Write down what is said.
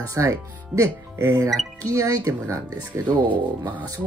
さい。で、ラッキーアイテムなんですけど、まあそ